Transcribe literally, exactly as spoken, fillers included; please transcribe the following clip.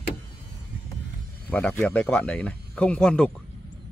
Và đặc biệt đây các bạn đấy này, không khoan đục.